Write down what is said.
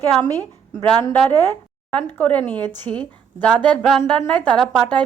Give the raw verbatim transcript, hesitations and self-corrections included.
আমি ব্রান্ডারে ব্রান্ড করে নিয়েছি। যাদের ব্রান্ডার নাই তারা পাটায়।